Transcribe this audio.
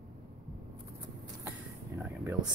You're not going to be able to